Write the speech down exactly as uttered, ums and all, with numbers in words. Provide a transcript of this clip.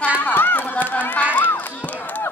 三号，最后得分八点七六。